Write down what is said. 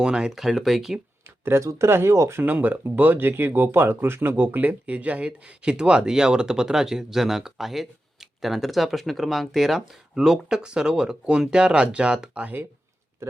कोण आहेत खालीलपैकी? तर याचं उत्तर आहे ऑप्शन नंबर ब, जे की गोपाळ कृष्ण गोखले हे जे आहेत हितवाद या वृत्तपत्राचे जनक आहेत. त्यानंतरचा प्रश्न क्रमांक 13, लोकटक सरोवर कोणत्या राज्यात आहे? तर